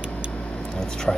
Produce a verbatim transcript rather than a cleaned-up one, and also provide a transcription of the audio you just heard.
Let's try.